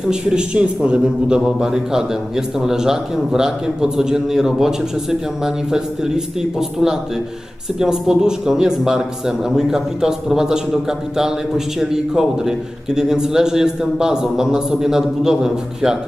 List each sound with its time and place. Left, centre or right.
0.1 s a man's voice: centre
7.8 s a man's voice: centre